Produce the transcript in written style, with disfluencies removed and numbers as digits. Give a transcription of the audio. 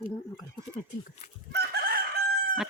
ഇത് നോക്കാം, കുട്ടി വലിച്ചു നോക്ക്.